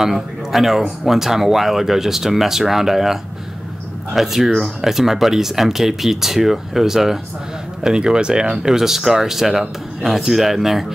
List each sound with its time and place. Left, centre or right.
0.0 s speech: centre